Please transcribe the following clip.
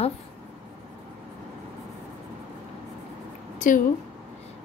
2.